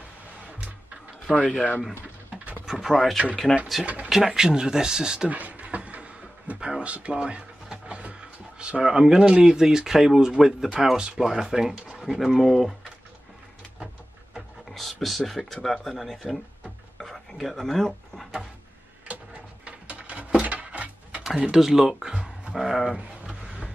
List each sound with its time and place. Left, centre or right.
1.3 s speech: centre
2.6 s speech: centre
3.8 s speech: right
4.3 s speech: centre
5.3 s a sound: right
8.8 s speech: centre
14.7 s speech: centre
17.0 s a sound: centre
19.6 s a sound: right
21.4 s speech: centre
22.5 s speech: centre
23.2 s a sound: centre